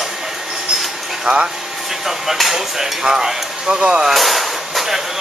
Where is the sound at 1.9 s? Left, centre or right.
Centre.